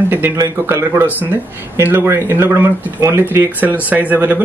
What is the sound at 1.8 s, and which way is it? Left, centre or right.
Speech, right.